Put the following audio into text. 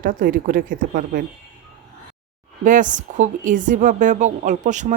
তৈরি করে খেতে পারবেন। ব্যাস, খুব ইজিভাবে এবং অল্প সময়।